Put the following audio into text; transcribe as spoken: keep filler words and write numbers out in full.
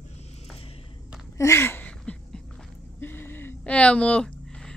É, amor.